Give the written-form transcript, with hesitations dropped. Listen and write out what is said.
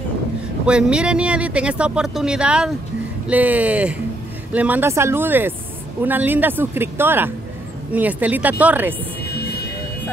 Pues miren, Edith, en esta oportunidad le manda saludes una linda suscriptora, mi Estelita Torres.